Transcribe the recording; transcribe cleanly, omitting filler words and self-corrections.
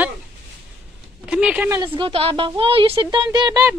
Come here, come here. Let's go to Abba. Wow, you sit down there, babe.